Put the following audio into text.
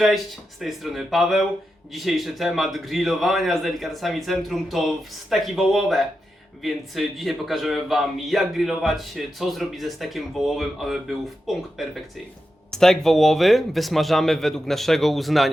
Cześć, z tej strony Paweł. Dzisiejszy temat grillowania z delikatesami Centrum to steki wołowe. Więc dzisiaj pokażemy Wam, jak grillować, co zrobić ze stekiem wołowym, aby był w punkt perfekcyjny. Stek wołowy wysmażamy według naszego uznania.